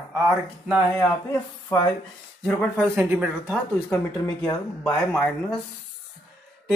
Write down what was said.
Are कितना है यहाँ पे 0.5 सेंटीमीटर था, तो इसका मीटर में किया बाय माइनस।